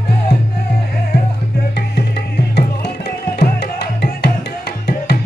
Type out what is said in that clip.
देते हैं तुझे भी।